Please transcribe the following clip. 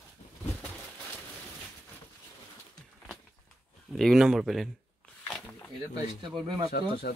এই নম্বর পেলেন। এটা প্রাইসটা পড়বে মাত্র।